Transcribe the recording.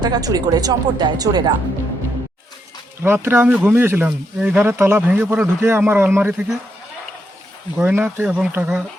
টাকা চুরি করে চম্পট দেয় চোরেরা। রাত্রে আমি ঘুমিয়েছিলাম, এই ধারে তালা ভেঙে পরে ঢুকে আমার আলমারি থেকে গয়না এবং টাকা।